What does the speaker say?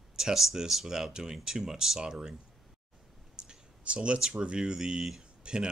test this without doing too much soldering. So let's review the pinout